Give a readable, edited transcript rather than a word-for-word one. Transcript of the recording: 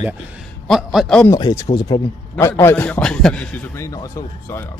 That. I'm not here to cause a problem. No, you haven't caused any issues with me, not at all. So.